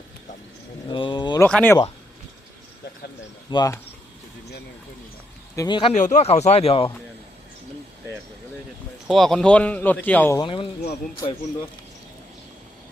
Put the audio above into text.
โอ้รถคันนี้บ่ จะคันไหนเนาะ ว่า สิแม่นคนนี้เนาะ เดี๋ยวมีคันเดียวตัวเขาซอยเดียว แม่นมันแตกเลยก็เลยเฮ็ดใหม่ เพราะว่า control รถเกี่ยวพวกนี้มัน หัวผมไปพุ่นด้วย